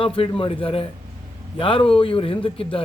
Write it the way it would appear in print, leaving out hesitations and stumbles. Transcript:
Feed ಮಾಡಿದ್ದಾರೆ, ಯಾರು ಇವ್ರ ಹಿಂದಕ್ಕಿದ್ದಾರೆ.